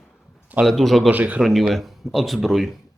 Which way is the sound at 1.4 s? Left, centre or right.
Centre.